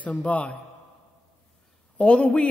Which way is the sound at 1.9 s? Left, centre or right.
Left.